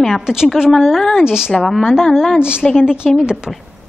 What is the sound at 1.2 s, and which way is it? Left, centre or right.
Speech, centre.